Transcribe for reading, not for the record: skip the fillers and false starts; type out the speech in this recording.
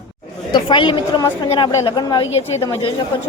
તો ફાઇનલી મિત્રો, મસ્ત મજાના આપણે લગ્નમાં આવી ગયા છીએ, તમે જોઈ શકો છો.